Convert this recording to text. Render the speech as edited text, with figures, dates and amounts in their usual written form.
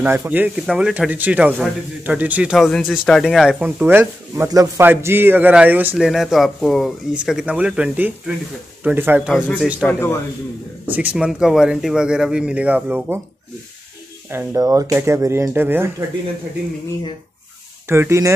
IPhone ये कितना बोले? 33,000। 33,000 से स्टार्टिंग है आईफोन 12। मतलब 5G अगर iOS लेना है तो आपको इसका कितना बोले? 25,000 से स्टार्टिंग है। 6 मंथ का वारंटी वगैरह भी मिलेगा आप लोगों को। एंड और क्या क्या वेरिएंट है भैया? 13 है, 13 मिनी है, 13 है।